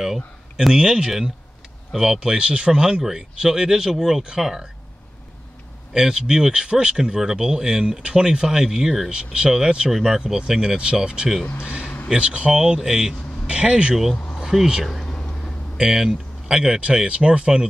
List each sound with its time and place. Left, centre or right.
0.0 s speech: centre
5.9 s speech: centre
9.1 s speech: centre
9.8 s speech: centre; by 13.9 s right
14.1 s a sound: centre
14.4 s speech: centre
14.9 s a sound: centre
15.8 s speech: centre